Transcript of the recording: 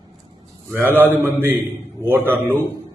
వేలాది మంది ఓటర్లు.